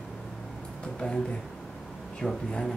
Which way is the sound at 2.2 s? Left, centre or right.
Centre.